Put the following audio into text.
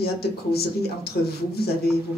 De causerie entre vous. Vous avez vos